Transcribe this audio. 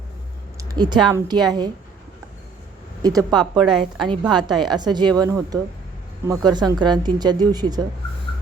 इथे आमटी आहे, इथं पापड आहेत आणि भात आहे. असं जेवण होतं मकर संक्रांतीच्या दिवशीचं.